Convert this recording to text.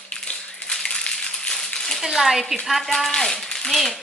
ไม่เป็นไรผิดพลาดได้ นี่